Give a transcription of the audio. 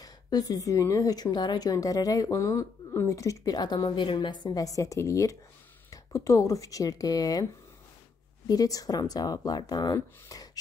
Öz üzüyünü hökmdara göndərərək onun müdrik bir adama verilməsini vəsiyyət eləyir. Bu doğru fikirdir. Biri çıxıram cavablardan.